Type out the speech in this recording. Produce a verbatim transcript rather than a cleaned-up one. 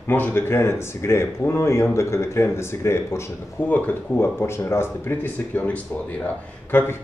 Može da krene da se greje puno i onda kada krene da se greje počne da kuva, kad kuva počne da raste pritisak i on eksplodira. Kakvih